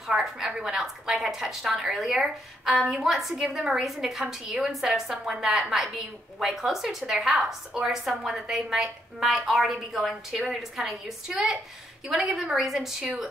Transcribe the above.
Apart from everyone else, like I touched on earlier. You want to give them a reason to come to you instead of someone that might be way closer to their house or someone that they might already be going to and they're just kind of used to it. You want to give them a reason to